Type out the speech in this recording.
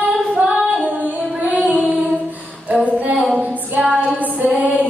Finally breathe. Earth and sky, you say.